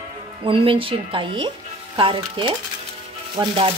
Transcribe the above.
ಒಣಮೆಣ್ಸಿನ್ಕಾಯಿ ಖಾರಕ್ಕೆ ಒಂದು.